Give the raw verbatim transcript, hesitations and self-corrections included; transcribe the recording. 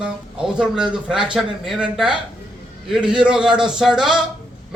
అవసరం లేదు ఫ్రాక్షన్ అని నేనంట. ఈడు హీరో గాడు వస్తాడు.